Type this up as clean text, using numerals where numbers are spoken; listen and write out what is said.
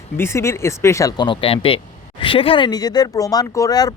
বিসিবির স্পেশাল কোনো ক্যাম্পে। সেখানে নিজেদের প্রমাণ করার।